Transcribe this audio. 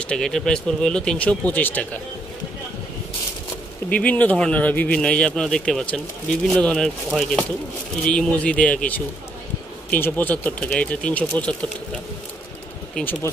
টাকা। এটার প্রাইস পড়বে হলো 325 টাকা। বিভিন্ন ধরনের হয়, বিভিন্ন, এই যে আপনারা দেখতে পাচ্ছেন বিভিন্ন ধরনের হয় কিন্তু। এই যে ইমোজি দেয়া কিছু 375 টাকা, এটা 375 টাকা, 375।